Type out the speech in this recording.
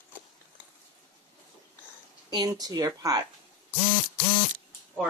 into your pot or